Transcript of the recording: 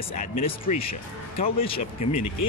Administration, College of Communication.